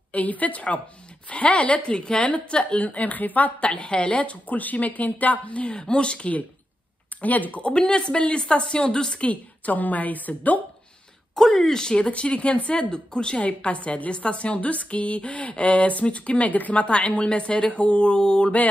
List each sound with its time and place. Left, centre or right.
0.1 s a woman's voice: left
2.3 s a woman's voice: left
3.6 s a woman's voice: left
5.7 s speech: left
7.2 s a woman's voice: left
7.6 s speech: left
9.3 s a woman's voice: left
11.3 s speech: centre
12.1 s speech: left
13.4 s a woman's voice: left